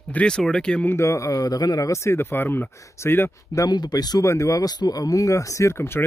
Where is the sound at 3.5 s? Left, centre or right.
Left.